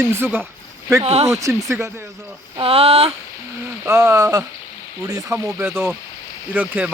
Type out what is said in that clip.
침수가 100% 침수가 되어서 우리 3호배도 이렇게.